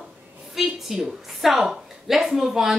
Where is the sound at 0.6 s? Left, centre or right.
Centre.